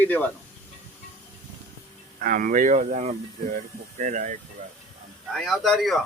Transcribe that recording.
દેવાનો. આમ વયો જાણે બધું હરખું કર્યા એક વાર. અહીં આવતા રહ્યો.